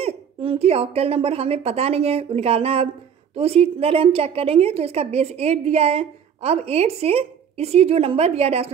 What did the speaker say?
उनकी octal number हमें पता नहीं है, निकालना है अब। तो उसी तरह हम चेक करेंगे। तो इसका बेस 8 दिया है। अब 8 से इसी जो नंबर दिया है।